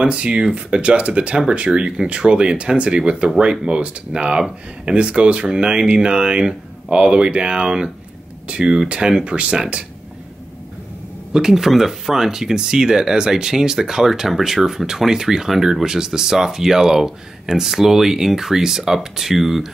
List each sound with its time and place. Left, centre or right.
0.0 s speech: right
11.3 s speech: centre